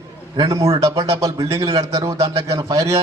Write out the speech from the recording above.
2-3 డబ్బల్ డబ్బల్ బిల్డింగ్లు కడతారు. దాంట్లోకి ఫైర్.